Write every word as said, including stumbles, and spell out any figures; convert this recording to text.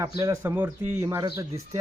आपल्याला समोर ती इमारत दिसते.